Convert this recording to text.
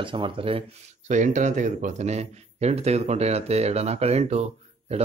ಕೆಲಸ ಮಾಡ್ತಾರೆ. ಸೊ 8ನ್ನು ತೆಗೆದುಕೊಳ್ತೇನೆ. 8 ತೆಗೆದುಕೊಂಡ್ರೆ ಏನಾಗುತ್ತೆ? 2 4 8, 2.